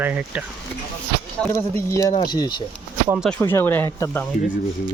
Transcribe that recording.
একটা। 50 পয়সা করে এক একটার দাম।